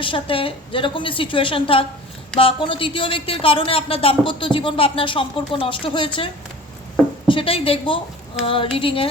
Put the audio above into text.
সাথে যেরকমই সিচুয়েশন থাক, বা কোনো তৃতীয় ব্যক্তির কারণে আপনার দাম্পত্য জীবন বা আপনার সম্পর্ক নষ্ট হয়েছে, সেটাই দেখব রিডিংয়ে।